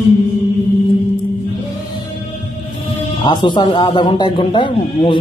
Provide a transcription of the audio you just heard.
Asus আধা ঘন্টা 1 ঘন্টা।